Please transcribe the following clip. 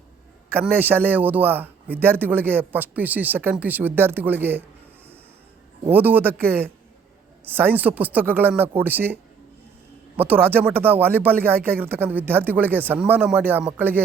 ಕನ್ಯಾ ಶಾಲೆ ಓದುವ ವಿದ್ಯಾರ್ಥಿಗಳಿಗೆ, first PUC, second PUC ವಿದ್ಯಾರ್ಥಿಗಳಿಗೆ ಓದುವುದಕ್ಕೆ ಸೈನ್ಸ್ ಪುಸ್ತಕಗಳನ್ನು ಕೊಡಿಸಿ ಮತ್ತು ರಾಜ್ಯಮಟ್ಟದ ವಾಲಿಬಾಲ್ಗೆ ಆಯ್ಕೆಯಾಗಿರ್ತಕ್ಕಂಥ ವಿದ್ಯಾರ್ಥಿಗಳಿಗೆ ಸನ್ಮಾನ ಮಾಡಿ ಆ ಮಕ್ಕಳಿಗೆ.